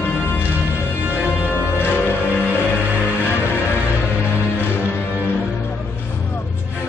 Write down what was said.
(no speech)